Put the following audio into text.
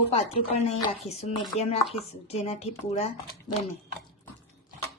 પાતળું પણ નહીં રાખીશું, મીડિયમ રાખીશું, જેનાથી પૂળા બને.